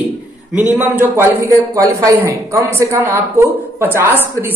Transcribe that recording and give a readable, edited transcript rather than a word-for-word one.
minimum जो qualify है, कम से कम आपको 50%